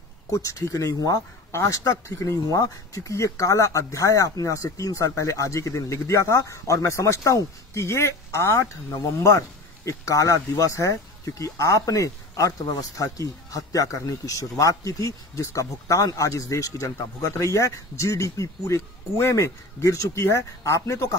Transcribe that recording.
कुछ ठीक नहीं हुआ, आज तक ठीक नहीं हुआ, क्योंकि ये काला अध्याय आपने आज से 3 साल पहले आज ही के दिन लिख दिया था। और मैं समझता हूं कि ये 8 नवंबर एक काला दिवस है, क्योंकि आपने अर्थव्यवस्था की हत्या करने की शुरुआत की थी, जिसका भुगतान आज इस देश की जनता भुगत रही है। जीडीपी पूरे कुएं में गिर चुकी है। आपने तो कहा।